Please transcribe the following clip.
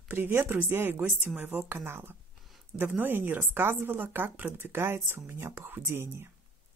Привет, друзья и гости моего канала! Давно я не рассказывала, как продвигается у меня похудение.